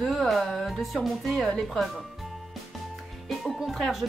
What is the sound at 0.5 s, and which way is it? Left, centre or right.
Speech, centre.